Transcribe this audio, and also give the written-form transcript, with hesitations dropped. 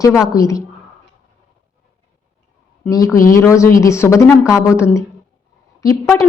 సత్యవాకు ఇది. నీకు ఈరోజు ఇది శుభదినం కాబోతుంది. ఇప్పటి